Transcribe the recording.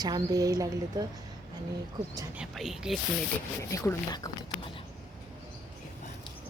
आंबे यायला लागले तर आणि खूप छान आहे. बाई, एक मिनिट, एक मिनिट, इकडून दाखवते तुम्हाला. हे पहा.